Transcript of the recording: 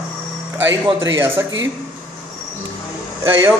Aí encontrei essa aqui. Aí eu